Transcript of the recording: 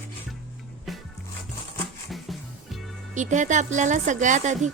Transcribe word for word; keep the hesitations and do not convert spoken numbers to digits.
इथे आता आपल्याला सगळ्यात आधी.